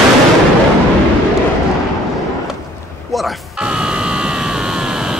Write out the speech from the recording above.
What a